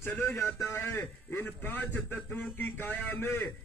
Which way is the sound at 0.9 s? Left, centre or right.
Left.